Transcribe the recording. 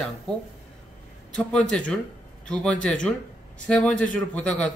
않고 첫 번째 줄, 두 번째 줄, 세 번째 줄을 보다가.